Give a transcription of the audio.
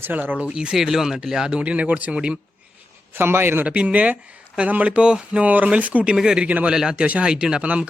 കളറുള്ളൂ, ഈ സൈഡിൽ വന്നിട്ടില്ല. അതുകൊണ്ട് തന്നെ കുറച്ചും കൂടിയും സംഭവമായിരുന്നു കേട്ടോ. പിന്നെ നമ്മളിപ്പോൾ നോർമൽ സ്കൂട്ടിമേ കയറിയിരിക്കുന്ന പോലെ അല്ല, അത്യാവശ്യം ഹൈറ്റ് ഉണ്ട്. അപ്പോൾ നമുക്ക്